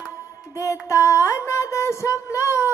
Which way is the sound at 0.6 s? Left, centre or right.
Left.